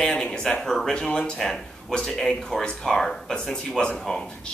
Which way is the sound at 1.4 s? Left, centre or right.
Centre.